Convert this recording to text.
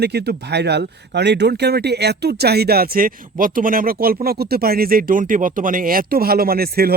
কিন্তু ভাইরাল, কারণ এই ড্রোন ক্যামেরাটি এত চাহিদা আছে বর্তমানে, আমরা কল্পনা করতে পারিনি যে এই ড্রোনটি বর্তমানে এত ভালো মানে সেল।